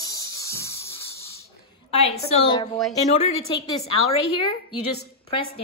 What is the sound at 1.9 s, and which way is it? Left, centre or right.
Speech, centre.